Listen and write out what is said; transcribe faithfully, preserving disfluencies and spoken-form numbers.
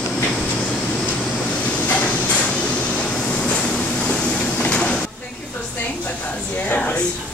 Thank you for staying with us. Yes.